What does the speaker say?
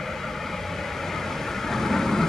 (no speech)